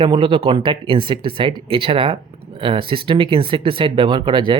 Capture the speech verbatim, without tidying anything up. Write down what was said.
এটা মূলত contact insecticide. এছাড়া সিস্টেমিক ইনসেকটিসাইড ব্যবহার করা যায়।